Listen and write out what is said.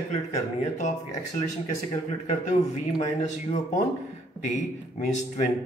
Calculate करनी है तो आप एक्सेलरेशन कैसे कैलकुलेट करते हो, v minus u upon t means 20।